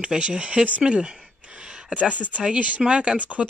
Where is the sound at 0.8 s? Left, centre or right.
Right.